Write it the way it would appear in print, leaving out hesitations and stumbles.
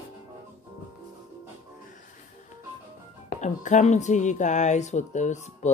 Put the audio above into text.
I'm coming to you guys with this book.